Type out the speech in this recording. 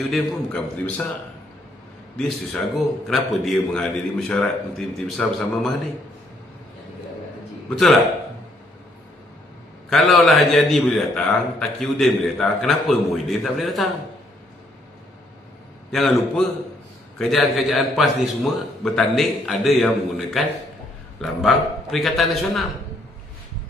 Takiyuddin pun bukan menteri besar. Dia Setiausaha Agung. Kenapa dia menghadiri mesyuarat menteri-menteri besar bersama Mahathir? Betul tak? Kalaulah Haji Hadi boleh datang, Takiyuddin boleh datang, kenapa Muhyiddin tak boleh datang? Jangan lupa, kerajaan-kerajaan PAS ni semua bertanding ada yang menggunakan lambang Perikatan Nasional.